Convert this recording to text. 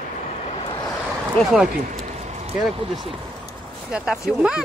Presta aqui. Quero acontecer. Já tá filmando?